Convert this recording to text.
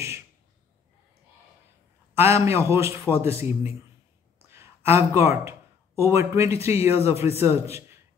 I am your host for this evening. I've got over 23 years of research.